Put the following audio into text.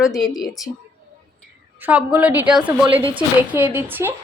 দিয়ে দিয়েছি। সবগুলো ডিটেলস বলে দিচ্ছি, দেখিয়ে দিচ্ছি।